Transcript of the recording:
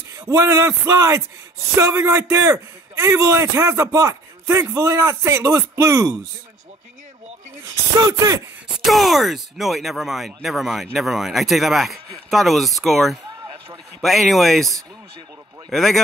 One of them slides, shoving right there. Avalanche has the puck. Thankfully not St. Louis Blues. Shoots it! Scores! No, wait, never mind. Never mind. Never mind. I take that back. Thought it was a score. But anyways, here they go.